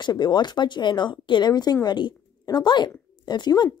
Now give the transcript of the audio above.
Excuse me, watch my channel, get everything ready, and I'll buy it if you win.